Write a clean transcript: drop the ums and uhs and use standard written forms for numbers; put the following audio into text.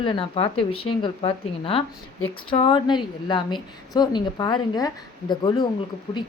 நான் பார்த்த விஷயங்கள் பார்த்தீங்கன்னா எக்ஸ்ட்ராடினரி எல்லாமே. ஸோ நீங்கள் பாருங்கள், இந்த கொலு உங்களுக்கு பிடிக்கும்.